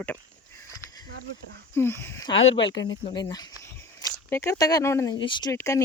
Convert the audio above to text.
ಮಾರ್ಬಿಟ್ರ? ಹ್ಞೂ, ಆದ್ರೂ ಬೆಳ್ಕೊಂಡಿತ್ತು ನೋಡಿ. ಇನ್ನು ಬೇಕಾದ್ರೆ ತಗ ನೋಡೋಣ, ಇಷ್ಟು ಇಟ್ಕೊಂಡು.